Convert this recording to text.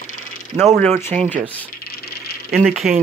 No real changes, indicating